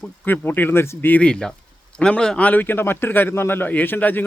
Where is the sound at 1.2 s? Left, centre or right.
Centre.